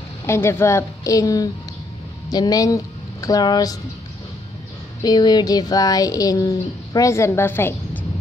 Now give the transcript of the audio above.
And the verb in the main clause we will divide in present perfect.